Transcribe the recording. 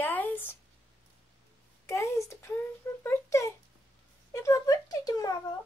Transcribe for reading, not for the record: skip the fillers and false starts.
Guys, the my birthday. It's my birthday tomorrow.